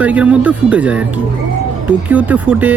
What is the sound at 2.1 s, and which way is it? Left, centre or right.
Speech, centre.